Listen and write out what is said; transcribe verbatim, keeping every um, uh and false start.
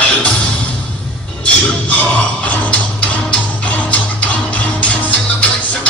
Hip hop.